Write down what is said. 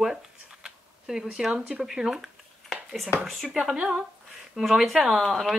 Boîte. C'est des faux cils un petit peu plus longs. Et ça colle super bien, hein. Donc j'ai envie de faire un.